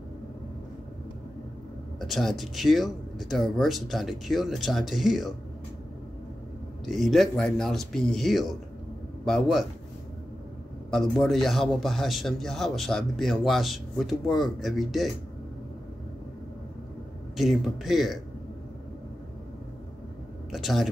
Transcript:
A time to kill, the third verse, a time to kill and a time to heal. The elect right now is being healed. By what? By the word of Yahweh Bahashem Yahweh. We being washed with the word every day. Getting prepared. A time to